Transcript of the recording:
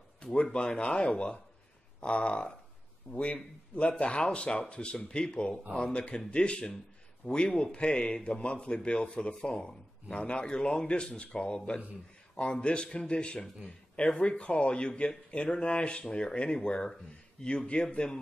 Woodbine, Iowa, we let the house out to some people on the condition we will pay the monthly bill for the phone. Now, not your long distance call, but on this condition, every call you get internationally or anywhere, you give them